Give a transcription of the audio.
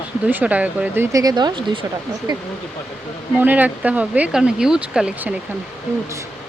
200 টাকা করে, 2 থেকে 10, 200 টাকা। ওকে, মনে রাখতে হবে কারণ হিউজ কালেকশন এখানে, হিউজ।